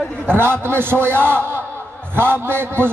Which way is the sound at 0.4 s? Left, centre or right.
Right.